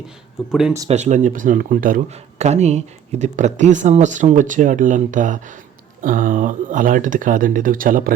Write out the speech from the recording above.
ఇప్పుడేంటి స్పెషల్ అని చెప్పేసి అనుకుంటారు. కానీ ఇది ప్రతి సంవత్సరం వచ్చే వాటిలంతా అలాంటిది కాదండి. ఇది చాలా.